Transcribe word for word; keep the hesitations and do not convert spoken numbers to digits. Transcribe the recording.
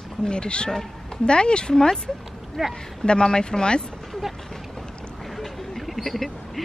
Cu mirișor. Da, ești frumoasă? Da. Da, mama e frumoasă? Da.